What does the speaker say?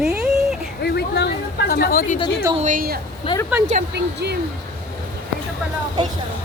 Uy, wait lang. Tama, oh, dito, dito, way. Mayroon pang jumping gym. Ito pala ako siya.